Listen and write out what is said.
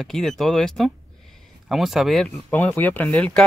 Aquí de todo esto. Vamos a ver, voy a prender el carro.